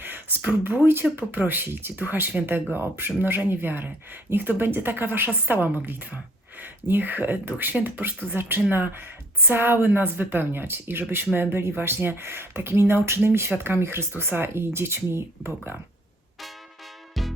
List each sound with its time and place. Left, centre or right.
0.0 s a sound: right
1.1 s speech: right
17.2 s music: centre